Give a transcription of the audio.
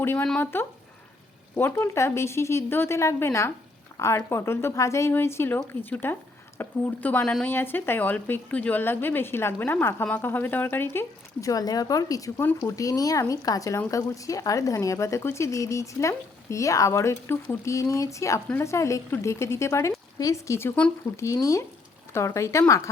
পরিমাণ মতো। পটলটা বেশি সিদ্ধ হতে লাগবে না, আর পটল তো ভাজাই হয়েছিল কিছুটা, আর পুর তো বানানোই আছে, তাই অল্প একটু জল লাগবে, বেশি লাগবে না, মাখা মাখা হবে তরকারিটি। জল দেওয়ার পর কিছুক্ষণ ফুটিয়ে নিয়ে আমি কাঁচা লঙ্কা কুচি আর ধনিয়া পাতা কুচি দিয়ে দিয়েছিলাম। দিয়ে আবারও একটু ফুটিয়ে নিয়েছি। আপনারা চাইলে একটু ঢেকে দিতে পারেন। বেশ কিছুক্ষণ ফুটিয়ে নিয়ে তরকারিটা মাখা।